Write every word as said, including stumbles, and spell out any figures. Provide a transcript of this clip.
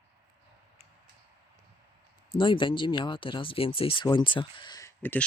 No i będzie miała teraz więcej słońca, gdyż